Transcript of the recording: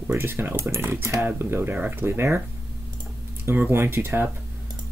We're just going to open a new tab and go directly there. And we're going to tap